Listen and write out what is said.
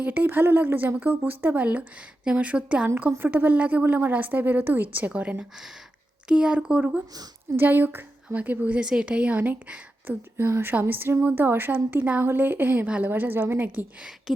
এটাই ভালো লাগলো যে আমাকেও বুঝতে পারলো যে আমার সত্যি আনকমফোর্টেবল লাগে বলে আমার রাস্তায় বেরোতেও ইচ্ছে করে না। কী আর করবো, যাই হোক, আমাকে বুঝেছে এটাই অনেক। তো স্বামী স্ত্রীর মধ্যে অশান্তি না হলে ভালোবাসা জমে নাকি? কি?